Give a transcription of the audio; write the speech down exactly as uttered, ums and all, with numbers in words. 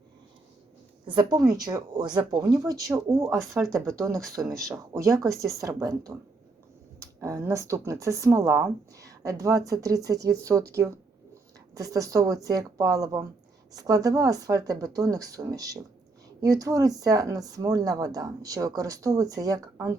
Заповнювач у асфальтобетонних сумішах у якості сорбенту. Наступне — це смола двадцять-тридцять відсотків, застосовується як паливо, складова асфальтобетонних сумішів. І утворюється надсмольна вода, що використовується як